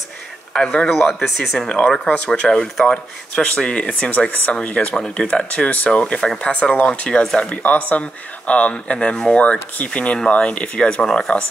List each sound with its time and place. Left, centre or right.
0.5 s speech: centre
0.8 s speech: centre
1.4 s speech: centre; by 4.6 s left
4.8 s speech: centre
5.3 s speech: left
8.9 s speech: centre